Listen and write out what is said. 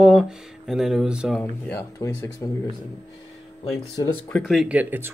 And then it was yeah, 26 millimeters in length. So let's quickly get its